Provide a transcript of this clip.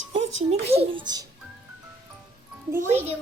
মেরেছি মেরেছি মেরেছি। দেখি।